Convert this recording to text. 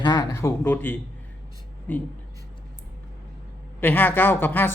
5นะครับผมโทษที นี่ ได้59กับ